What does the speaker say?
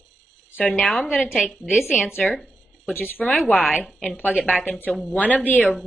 So now I'm going to take this answer, which is for my y, and plug it back into one of the